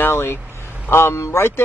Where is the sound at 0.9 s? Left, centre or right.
Left.